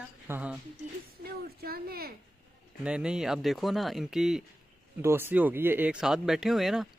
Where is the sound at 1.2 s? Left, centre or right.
Right.